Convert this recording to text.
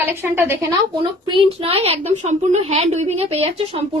কালেকশনটা দেখে নাও, কোনো প্রিন্ট নয়, একদম সম্পূর্ণ হ্যান্ড উইভিং এ পেয়ে যাচ্ছে সম্পূর্ণ।